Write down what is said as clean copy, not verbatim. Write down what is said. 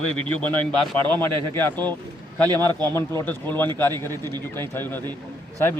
હવે વિડીયો બનાવીને બહાર પાડવા માંડ્યા છે કે આ તો ખાલી અમારા કોમન પ્લોટ જ ખોલવાની કારીગરી હતી, બીજું કંઈ થયું નથી સાહેબ.